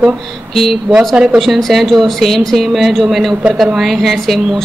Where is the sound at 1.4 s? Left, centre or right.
Centre.